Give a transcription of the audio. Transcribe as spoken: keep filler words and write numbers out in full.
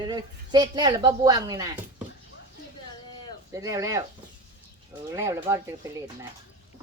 เสร็จแล้วหรือบ่บวงนี่นะ เสร็จแล้วแล้ว เออแล้วแล้วบ่จะไปเล่นนะ